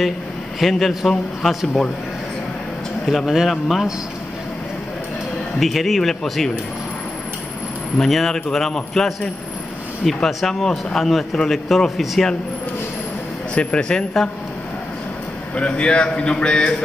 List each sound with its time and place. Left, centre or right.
0.6 s speech: centre
3.1 s speech: centre
5.6 s speech: centre
8.0 s speech: centre
13.6 s a man's voice: centre
15.5 s a man's voice: centre